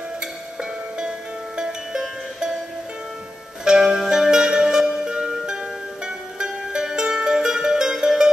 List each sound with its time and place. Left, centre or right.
1.6 s music: centre
3.6 s zither: centre
4.1 s music: centre
6.4 s music: centre